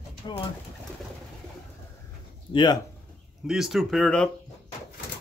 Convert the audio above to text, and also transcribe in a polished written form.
Go on. Yeah, these two paired up.